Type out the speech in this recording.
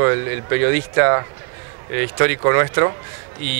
El periodista histórico nuestro. Y